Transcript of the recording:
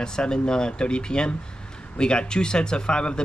7:30 p.m. We got 2 sets of 5 of the